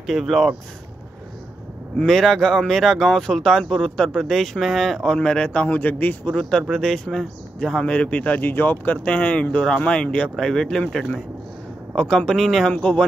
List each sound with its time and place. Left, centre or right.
0.0 s speech: centre
2.0 s speech: centre; by 6.3 s left
6.3 s speech: centre
12.7 s speech: centre